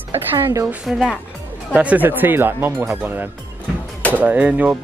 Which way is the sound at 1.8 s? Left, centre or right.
Centre.